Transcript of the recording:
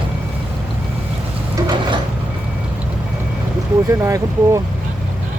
คุณปูช่วยหน่อยคุณปู